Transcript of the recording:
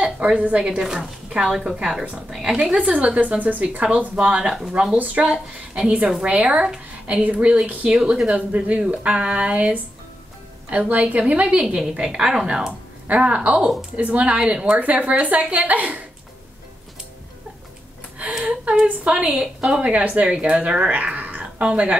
Or is this like a different calico cat or something? I think this is what this one's supposed to be, Cuddles Von Rumblestrut, and he's a rare, and he's really cute. Look at those blue eyes. I like him. He might be a guinea pig. I don't know. Oh, his one eye didn't work there for a second. That is funny. Oh my gosh, there he goes. Oh my gosh.